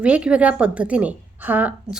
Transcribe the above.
वेगवेगळ्या पद्धतीने हा.